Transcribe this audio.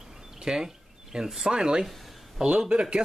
Okay, and finally, a little bit of, guess